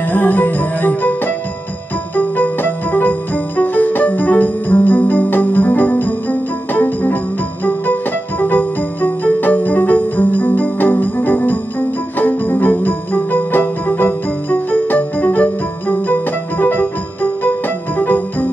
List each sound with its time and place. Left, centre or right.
0.1 s music: left
17.9 s music: left